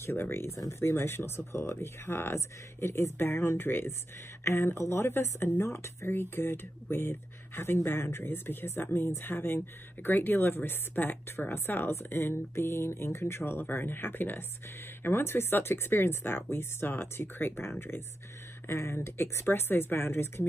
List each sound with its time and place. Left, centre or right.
0.0 s speech: left